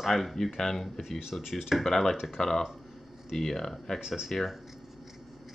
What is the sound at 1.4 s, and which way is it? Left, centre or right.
Speech, centre.